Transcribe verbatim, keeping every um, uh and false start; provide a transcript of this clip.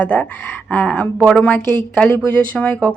আলাদা। বড় মাকে এই কালী পুজোর সময়।